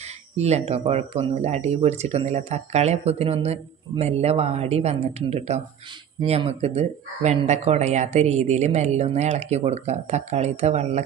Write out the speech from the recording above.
ഇല്ല കേട്ടോ, കുഴപ്പമൊന്നുമില്ല, അടി പിടിച്ചിട്ടൊന്നുമില്ല. തക്കാളി അപ്പത്തിനൊന്ന് മെല്ലെ വാടി വന്നിട്ടുണ്ട് കേട്ടോ. ഇനി നമുക്കിത് വെണ്ടക്ക ഉടയാത്ത രീതിയിൽ മെല്ലെ ഒന്ന് ഇളക്കി കൊടുക്കുക. തക്കാളിത്തെ വെള്ളം.